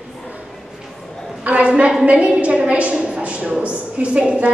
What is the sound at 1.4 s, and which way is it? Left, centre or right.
A woman's voice, right.